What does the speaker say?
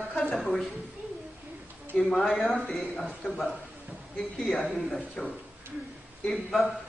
Katahosh Imaya fe ahtoba hikiya hi̱lacho. Ivva.